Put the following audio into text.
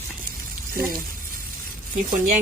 ดู มีคนแย่ง